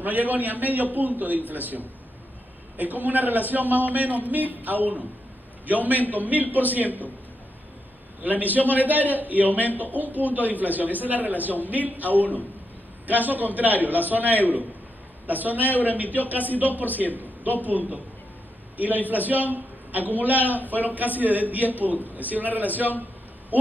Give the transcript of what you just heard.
No llegó ni a medio punto de inflación. Es como una relación más o menos 1000 a 1. Yo aumento 1000% la emisión monetaria y aumento un punto de inflación. Esa es la relación 1000 a 1. Caso contrario, la zona euro. La zona euro emitió casi 2%, 2 puntos. Y la inflación acumulada fueron casi de 10 puntos. Es decir, una relación.